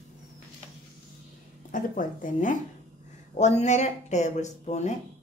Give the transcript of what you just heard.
അതുപോലെ തന്നെ 1.5 table spoon.